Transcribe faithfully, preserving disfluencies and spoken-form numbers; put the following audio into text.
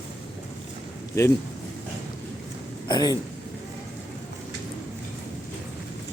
Din. Arin.